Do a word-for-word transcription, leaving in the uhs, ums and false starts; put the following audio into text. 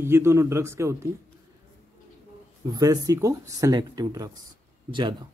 ये दोनों ड्रग्स क्या होती हैं? Vesico selective drugs ज़्यादा।